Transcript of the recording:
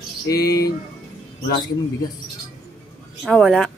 Eh, wala kasi kaming bigas. Ah, wala.